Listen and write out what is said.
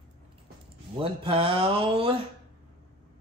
1 pound.